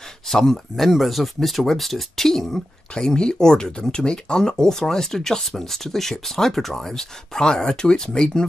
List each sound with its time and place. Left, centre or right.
0.3 s speech: centre
3.2 s speech: centre